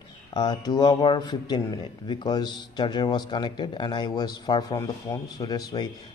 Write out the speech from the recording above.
2 hour 15 minutes, because charger was connected and I was far from the phone, so that's why.